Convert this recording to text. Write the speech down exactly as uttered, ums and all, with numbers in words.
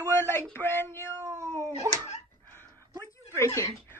Were like brand new. What you breaking?